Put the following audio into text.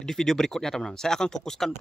Di video berikutnya teman-teman. Saya akan fokuskan.